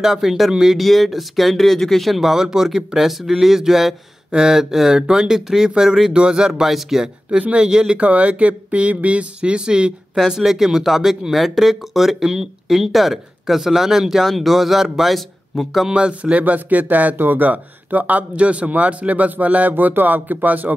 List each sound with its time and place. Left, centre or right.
0.0 s speech: centre
0.7 s speech: centre
2.1 s speech: centre
6.1 s speech: right
6.7 s speech: centre
7.5 s speech: right
8.0 s speech: right
10.1 s speech: centre
15.9 s speech: right
16.5 s speech: right
19.7 s speech: right